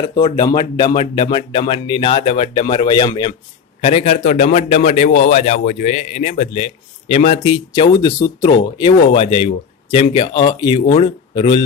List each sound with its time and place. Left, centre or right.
0.1 s a man's voice: centre